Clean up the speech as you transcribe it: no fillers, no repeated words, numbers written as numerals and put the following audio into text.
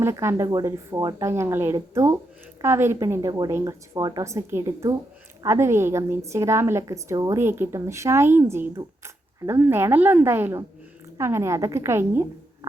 അമ്പലക്കാരന്റെ കൂടെ ഒരു ഫോട്ടോ ഞങ്ങൾ എടുത്തു. കാവേരി പെണ്ണിന്റെ കൂടെയും കുറച്ച് ഫോട്ടോസൊക്കെ എടുത്തു. അത് വേഗം ഇൻസ്റ്റഗ്രാമിലൊക്കെ സ്റ്റോറിയൊക്കെ ഇട്ടൊന്ന് ഷൈൻ ചെയ്തു. അതൊന്നും വേണമല്ലോ എന്തായാലും. അങ്ങനെ അതൊക്കെ കഴിഞ്ഞ്.